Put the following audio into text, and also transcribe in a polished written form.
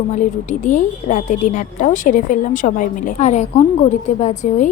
রুমালি রুটি দিয়েই রাতে ডিনারটাও সেরে ফেললাম সবাই মিলে। আর এখন ঘড়িতে বাজে ওই